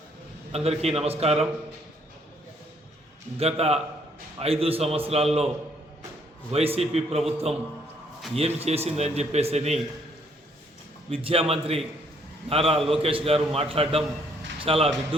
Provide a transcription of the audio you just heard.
అందరికీ నమస్కారం. గత 5 సంవత్సరాల్లో వైసీపీ ప్రభుత్వం ఏం చేసిందని చెప్పేసి విద్యామంత్రి నారా లోకేష్ గారు మాట్లాడడం చాలా.